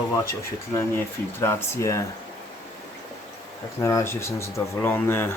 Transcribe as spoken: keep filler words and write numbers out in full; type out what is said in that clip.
Oświetlenie, filtrację. Jak na razie jestem zadowolony.